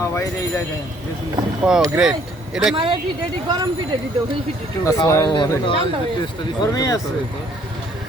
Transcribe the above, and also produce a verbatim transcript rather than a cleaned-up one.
ও great. এটা আমার এই পিঠেটি গরম পিঠে দিতে, ওই পিঠে। আসসালামু আলাইকুম। গরমই আছে।